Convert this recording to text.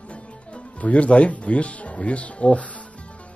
Buyur dayım, buyur, buyur. Of.